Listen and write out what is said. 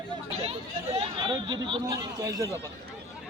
আরও যদি কোনো চয়েসের ব্যাপার।